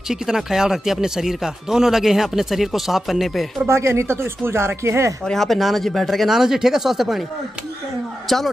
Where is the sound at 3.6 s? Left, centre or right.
Right.